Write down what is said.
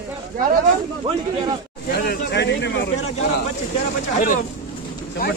13 11 25 13 25.